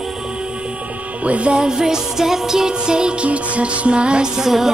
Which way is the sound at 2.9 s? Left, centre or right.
Right.